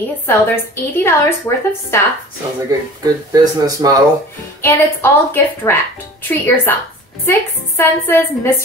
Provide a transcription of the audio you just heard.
So there's $80 worth of stuff. Sounds like a good business model. And it's all gift wrapped. Treat yourself. Six Senses.